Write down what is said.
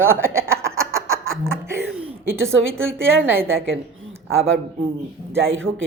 হয়। একটু ছবি তুলতে হয় নাই দেখেন। আবার যাই হোক।